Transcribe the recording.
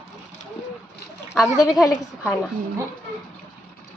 আবি যাবি খাইলে কিছু খায় না।